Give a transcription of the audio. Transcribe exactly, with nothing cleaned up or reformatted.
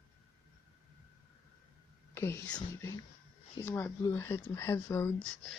Okay, he's sleeping. He's my blue head headphones.